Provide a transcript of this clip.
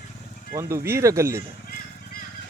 ಒಂದು ವೀರಗಲ್ಲಿದೆ.